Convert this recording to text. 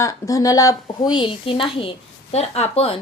धनलाभ होईल की नाही, तर आपण.